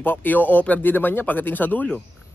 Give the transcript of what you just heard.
I-offer din naman niya pagdating sa dulo.